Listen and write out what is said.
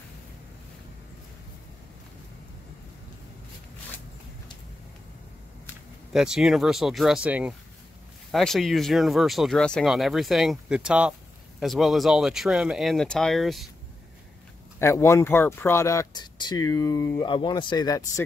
That's universal dressing. I actually use universal dressing on everything, the top, as well as all the trim and the tires. At one part product to, I want to say that's 6.